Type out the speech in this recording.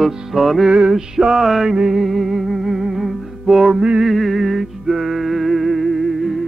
The sun is shining for me each day.